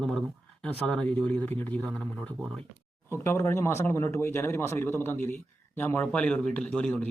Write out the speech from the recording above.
മറന്നു. ഞാൻ സാധാരണ ജോലി ചെയ്ത് പിന്നീട് ജീവിതം അങ്ങനെ മുന്നോട്ട് പോകാൻ തുടങ്ങി. ഒക്ടോബർ കഴിഞ്ഞ മാസങ്ങൾ മുന്നോട്ട് പോയി. ജനുവരി മാസം 29-ാം തീയതി ഞാൻ മുഴപ്പാലയിൽ ഒരു വീട്ടിൽ ജോലി ചെയ്തുകൊണ്ടിരിക്കും.